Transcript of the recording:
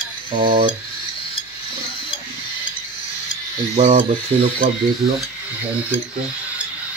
और एक बार और बच्चे लोग को आप देख लो हैंडशेक को।